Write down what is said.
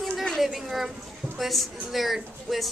In their living room with